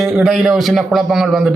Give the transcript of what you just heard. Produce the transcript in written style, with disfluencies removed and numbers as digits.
இடையில ஒரு சின்ன குழப்பங்கள் வந்துட்டு.